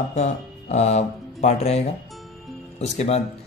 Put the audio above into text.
आपका पार्ट रहेगा। उसके बाद।